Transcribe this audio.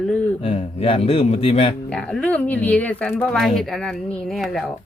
ลืม เออย่านลืมมาติแม่ จ้ะลืมอีหลีเลยสันเพราะว่าเฮ็ดอันนั้นนี่แน่แล้ว